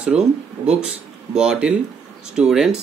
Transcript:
Room, books, bottle, students.